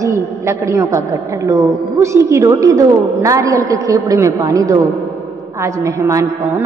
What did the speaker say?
जी लकड़ियों का गट्ठर लो, भूसी की रोटी दो, नारियल के खेपड़े में पानी दो। आज मेहमान कौन?